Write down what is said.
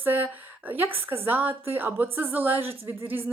Це як сказати, або це залежить від різних.